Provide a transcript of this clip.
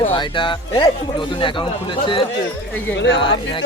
ভাইটা নতুন অ্যাকাউন্ট খুলেছে। এনাকে।